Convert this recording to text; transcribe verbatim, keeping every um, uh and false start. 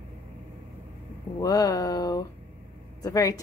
Whoa. It's a very